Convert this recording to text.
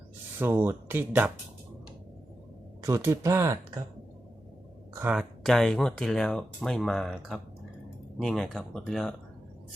สูตรที่ดับ สูตรที่พลาดครับ ขาดใจงวดที่แล้วไม่มาครับ นี่ไงครับงวดที่แล้ว